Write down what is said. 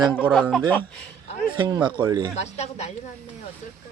거라는데 생막걸리. 맛있다고 난리 났네. 어쩔까.